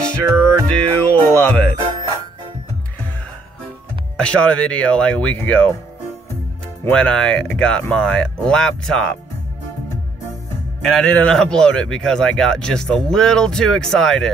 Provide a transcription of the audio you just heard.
Sure do love it. I shot a video like a week ago when I got my laptop, and I didn't upload it because I got just a little too excited.